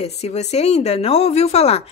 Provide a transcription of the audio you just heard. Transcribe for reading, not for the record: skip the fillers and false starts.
Se você ainda não ouviu falar